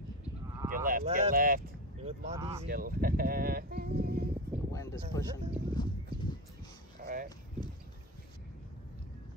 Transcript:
Get left, get left. With Easy. Get left. The wind is pushing. All right.